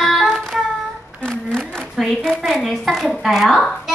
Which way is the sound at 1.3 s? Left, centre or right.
Centre.